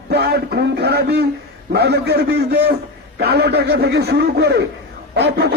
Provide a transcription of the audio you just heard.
পাট, খুন খারাপি, মাদকের বিজনেস, কালো টাকা থেকে শুরু করে।